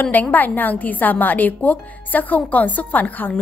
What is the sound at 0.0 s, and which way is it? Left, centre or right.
A woman's voice, left.